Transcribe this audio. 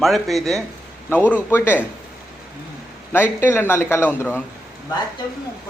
மழை பெய்யுது. நான் ஊருக்கு போயிட்டு நைட்டு இல்லை நாளைக்கு காலைல வந்துடுவேன். பாத்ரூம்.